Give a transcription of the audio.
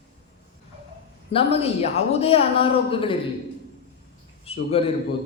ನಮಗೆ ಯಾವುದೇ ಅನಾರೋಗ್ಯಗಳಿರಲಿ, ಶುಗರ್ ಇರ್ಬೋದು.